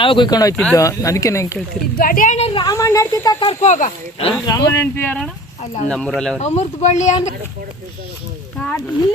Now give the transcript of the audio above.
ನಾವೇ ಕುಯ್ಕೊಂಡು ಹೋಯ್ತಿದ್ದು, ಅದಕ್ಕೆ ನಂಗೆ ಕೇಳ್ತೀರಿ. ದೊಡ್ಡ ರಾಮಣ್ಣ ನಡ್ತಿತ್ತ ಕರ್ಕೋಗ. ನಮ್ಮೂರಲ್ಲಿ. ಅಮೃತ ಬಳ್ಳಿ ಅಂದ್ರೆ.